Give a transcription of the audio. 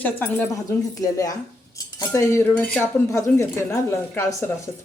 चांगल्या भाजून घेतलेल्या. आता हिरव्या मिरच्या आपण भाजून घेतले ना काळसर असं.